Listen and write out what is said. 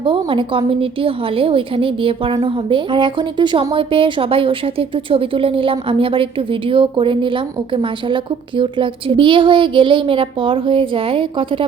মানে কমিউনিটি হলে, ওইখানেই বিয়ে পড়ানো হবে। আর এখন একটু সময় পেয়ে সবাই ওর সাথে একটু ছবি তুলে নিলাম, আমি আবার একটু ভিডিও করে নিলাম। ওকে মাশাআল্লাহ খুব কিউট লাগছে। বিয়ে হয়ে গেলেই মেয়েরা পর হয়ে যায়, কথাটা।